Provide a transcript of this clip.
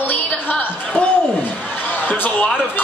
Lead hook. Boom! There's a lot of